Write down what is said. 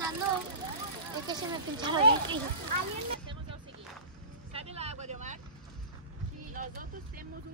No, es que se me pincha la bici. Hacemos é o seguinte, sabe la água do mar? Nosotros temos.